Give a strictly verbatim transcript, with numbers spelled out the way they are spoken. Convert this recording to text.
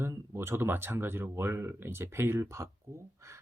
뭐 저도 마찬가지로 월 이제 페이를 받고.